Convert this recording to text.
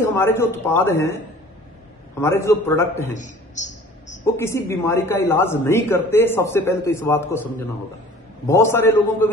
हमारे जो उत्पाद हैं, हमारे जो प्रोडक्ट हैं, वो किसी बीमारी का इलाज नहीं करते। सबसे पहले तो इस बात को समझना होगा। बहुत सारे लोगों को।